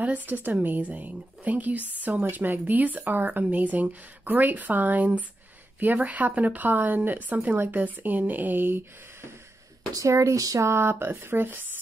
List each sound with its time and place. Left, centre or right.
0.0 s speech: right
9.9 s speech: right
10.7 s speech: right